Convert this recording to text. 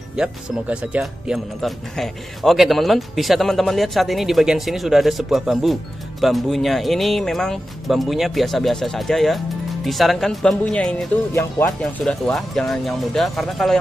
Yap, semoga saja dia menonton. Oke teman-teman, bisa teman-teman lihat saat ini di bagian sini sudah ada sebuah bambu. Bambunya ini memang bambunya biasa-biasa saja ya. Disarankan bambunya ini tuh yang kuat, yang sudah tua, jangan yang muda, karena kalau yang